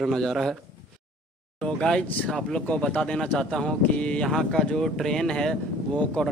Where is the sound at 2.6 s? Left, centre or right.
Left.